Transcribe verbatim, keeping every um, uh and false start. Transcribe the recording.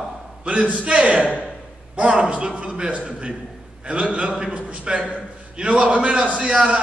But instead, Barnabas looked for the best in people and looked at other people's perspective. You know what? We may not see eye to